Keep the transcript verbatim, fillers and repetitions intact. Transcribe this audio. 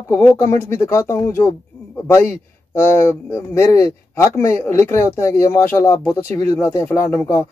आपको वो कमेंट्स भी दिखाता हूँ जो भाई आ, मेरे हक में लिख रहे होते हैं कि ये माशाल्लाह आप बहुत अच्छी वीडियो बनाते हैं फलां ढमका।